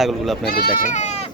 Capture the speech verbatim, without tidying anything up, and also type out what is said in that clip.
ছাগলগুলো আপনাদের দেখেন।